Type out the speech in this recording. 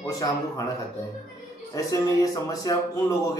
और शाम को खाना खाते हैं। ऐसे में ये समस्या उन लोगों के।